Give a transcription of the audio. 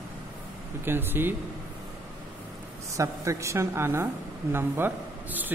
You can see subtraction on a number strip.